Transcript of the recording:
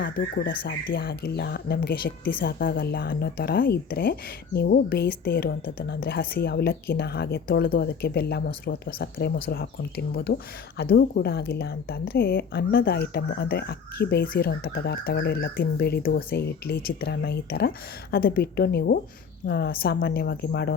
ಅದು ಕೂಡ ಸಾಧ್ಯ ಆಗಿಲ್ಲ, ನಮಗೆ ಶಕ್ತಿ ಸಾಕಾಗಲ್ಲ ಅನ್ನೋ ಥರ ಇದ್ದರೆ ನೀವು ಬೇಯಿಸದೇ ಇರುವಂಥದ್ದನ್ನು, ಅಂದರೆ ಹಸಿ ಅವಲಕ್ಕಿನ ಹಾಗೆ ತೊಳೆದು ಅದಕ್ಕೆ ಬೆಲ್ಲ ಮೊಸರು ಅಥವಾ ಸಕ್ಕರೆ ಮೊಸರು ಹಾಕ್ಕೊಂಡು ತಿನ್ಬೋದು. ಅದು ಕೂಡ ಆಗಿಲ್ಲ ಅಂತಂದರೆ ಅನ್ನದ ಐಟಮು, ಅಂದರೆ ಅಕ್ಕಿ ಬೇಯಿಸಿರುವಂಥ ಪದಾರ್ಥಗಳು ಎಲ್ಲ ತಿನ್ನಬೇಡಿ. ದೋಸೆ, ಇಡ್ಲಿ, ಚಿತ್ರಾನ್ನ ಈ ಥರ. ಅದು ಬಿಟ್ಟು ನೀವು ಸಾಮಾನ್ಯವಾಗಿ ಮಾಡುವ.